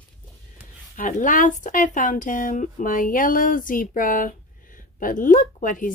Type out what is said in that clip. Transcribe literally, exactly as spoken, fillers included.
At last I found him, my yellow zebra. But look what he's